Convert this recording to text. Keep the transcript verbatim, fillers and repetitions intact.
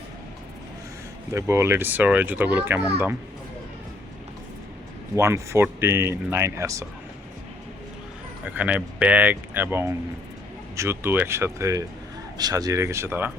দেখবো লেডিসের এই জুতাগুলো কেমন দাম। One forty nine S R. এখানে ব্যাগ এবং জুতো একসাথে সাজিয়ে রেখেছে তারা।